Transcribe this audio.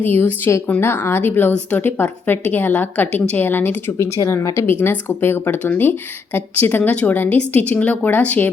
Use చేయకుండా ఆది blouse తోటి పర్ఫెక్ట్గా ఎలా కటింగ్ చేయాలనేది చూపించాను అనమాట. బిగినర్స్కి ఉపయోగపడుతుంది, ఖచ్చితంగా చూడండి. స్టిచ్చింగ్లో కూడా షేప్.